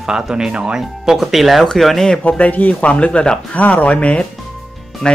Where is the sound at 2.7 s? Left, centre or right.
Left.